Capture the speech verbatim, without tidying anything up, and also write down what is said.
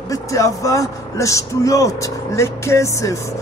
בתאווה לשטויות, לכסף.